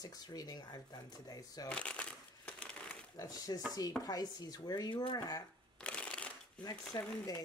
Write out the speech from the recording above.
Sixth reading I've done today. So let's just see, Pisces, where you are at next 7 days.